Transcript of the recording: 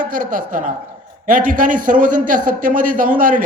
करत असताना या ठिकाणी सर्वजण त्या सत्तेमध्ये जाऊन आलेले.